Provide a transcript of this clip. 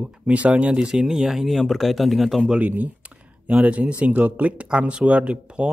Misalnya di sini ya, ini yang berkaitan dengan tombol ini. Yang ada di sini single click answer the phone.